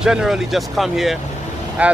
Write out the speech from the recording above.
Generally just come here as